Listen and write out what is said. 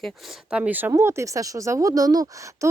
Там і шамоти, і все, що завгодно. Ну, то.